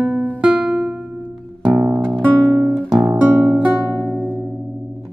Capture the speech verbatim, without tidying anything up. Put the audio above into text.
(no speech)